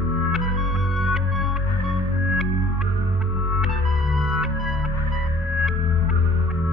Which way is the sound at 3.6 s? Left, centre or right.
Centre.